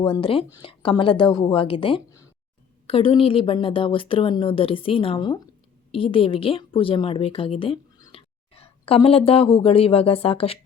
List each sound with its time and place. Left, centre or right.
0.0 s a woman's voice: left